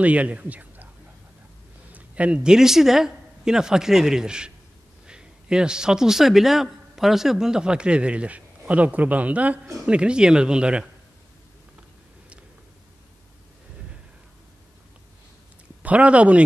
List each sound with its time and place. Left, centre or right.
0.0 s speech: centre
1.9 s a man's voice: centre
15.8 s speech: centre